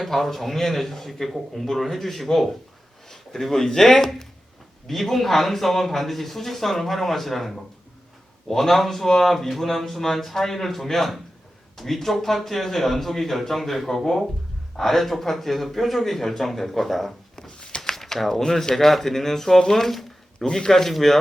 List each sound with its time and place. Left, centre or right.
0.0 s speech: centre
17.6 s a sound: left
17.9 s speech: centre
20.4 s speech: centre